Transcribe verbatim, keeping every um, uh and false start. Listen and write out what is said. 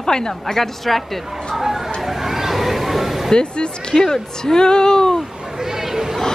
Find them. I got distracted. This is cute too.